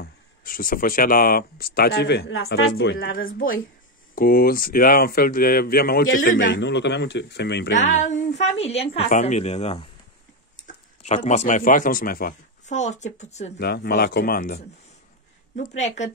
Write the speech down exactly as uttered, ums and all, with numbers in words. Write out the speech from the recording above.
Și se făcea la stative? La, la, la război. La război. Cu, era un fel de... Avea mai multe femei, nu? Lucra mai multe femei împreună. Da, în familie, în casă. În familie, da. Și acum se mai fac sau nu se mai fac? Foarte puțin. Da? Mă la comandă. Puțin. Nu prea, că.